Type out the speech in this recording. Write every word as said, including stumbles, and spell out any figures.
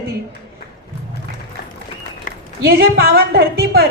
ये जे पावन धरती पर।